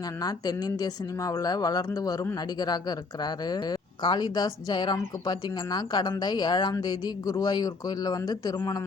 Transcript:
தென்னிந்திய சினிமாவில் வளர்ந்து வரும் நடிகராக இருக்கிறாரு. காளிதாஸ் ஜெயராமுக்கு பார்த்தீங்கன்னா கடந்த 7ஆம் தேதி குருவாயூர் கோயிலில் வந்து திருமணம்.